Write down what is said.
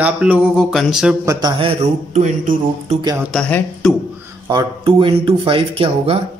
आप लोगों को कंसेप्ट पता है, √2 इंटू √2 क्या होता है? 2, और 2 इंटू 5 क्या होगा?